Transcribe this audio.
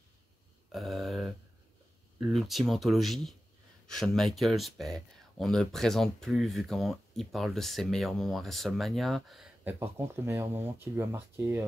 L'ultime anthologie. Shawn Michaels, ben, on ne présente plus vu comment il parle de ses meilleurs moments à WrestleMania. Mais par contre, le meilleur moment qui lui a marqué.